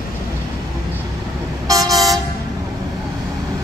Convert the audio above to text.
(no speech)